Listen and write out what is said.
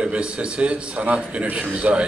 Bestesi Sanat Güneşimize ait.